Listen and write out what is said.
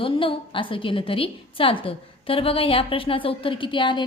9 असं केलं तरी चालतं. तर बघा, ह्या प्रश्नाचं उत्तर किती आलेलं?